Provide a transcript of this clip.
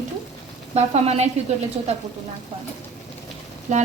મીઠું બાફામાં નાખ્યું હતું એટલે જોતા પૂરતું નાખવાનું. લાલ.